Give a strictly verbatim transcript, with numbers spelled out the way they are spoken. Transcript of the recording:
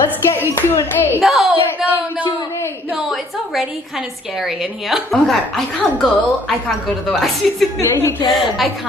Let's get you to an eight. No, get no, no. To an eight. No, it's already kind of scary in here. Oh my god, I can't go. I can't go to the wax museum. Yeah, you can. I can't.